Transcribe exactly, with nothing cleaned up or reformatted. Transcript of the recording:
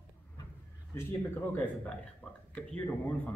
Dus die heb ik er ook even bij gepakt. Ik heb hier de hoorn van.